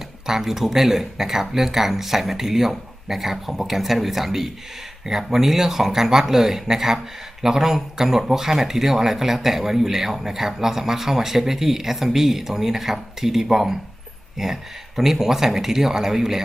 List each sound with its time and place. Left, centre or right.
0.3 s speech: centre